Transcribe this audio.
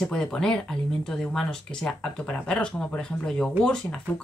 Se puede poner alimento de humanos que sea apto para perros, como por ejemplo yogur sin azúcar.